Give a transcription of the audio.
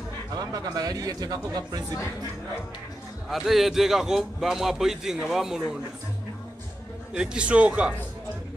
Abamu bagamba yali yeeteekako nga president. Ate yeteekako, bamuappointinga, bamulonda. Ekisooka.